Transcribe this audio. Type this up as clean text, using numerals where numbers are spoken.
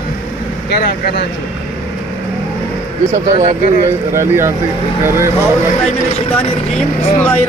کران چھُ। जी साहब, आप जो रैली यहाँ से कर रहे हैं।